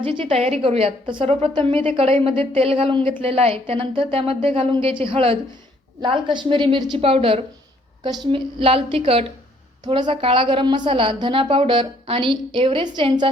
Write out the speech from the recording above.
भाजीची तयारी करूयात. तर सर्वप्रथम मी ते कढईमध्ये तेल घालून घेतलेलं आहे. त्यानंतर त्यामध्ये घालून घ्यायची हळद, लाल काश्मीरी मिरची पावडर, लाल तिखट, थोडासा काळा गरम मसाला, धना पावडर आणि एव्हरेस्ट यांचा.